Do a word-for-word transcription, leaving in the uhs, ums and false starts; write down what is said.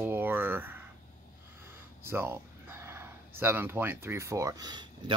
So seven point three four.